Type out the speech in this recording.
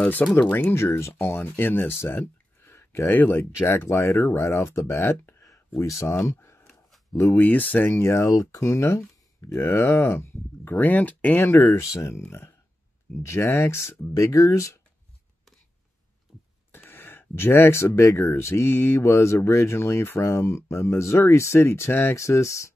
Some of the Rangers on in this set. Okay, like Jack Leiter right off the bat. We saw him. Luis Saniel Cuna. Yeah. Grant Anderson. Jax Biggers. Jax Biggers. He was originally from Missouri City, Texas.